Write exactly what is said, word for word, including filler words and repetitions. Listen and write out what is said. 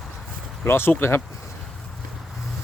รอสุกนะครับ